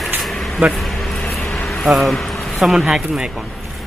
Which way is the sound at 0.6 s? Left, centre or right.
Right.